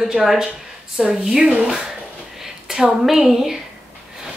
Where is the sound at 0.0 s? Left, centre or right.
Centre.